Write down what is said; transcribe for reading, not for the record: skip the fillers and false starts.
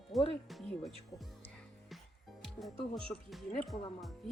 Опори гілочку. Для того, щоб її не поламав.